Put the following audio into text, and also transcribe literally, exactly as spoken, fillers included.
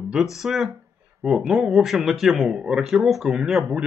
D C. Вот. Ну, в общем, на тему рокировка у меня будет.